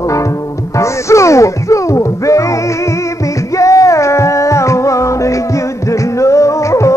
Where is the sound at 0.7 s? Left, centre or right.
Left.